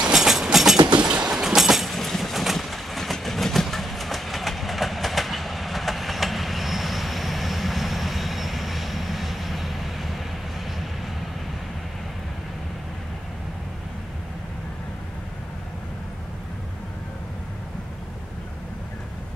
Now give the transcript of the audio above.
(no speech)